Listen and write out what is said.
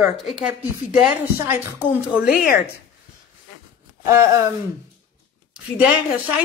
Ik heb die Vidaire site gecontroleerd. Vidaire zijn.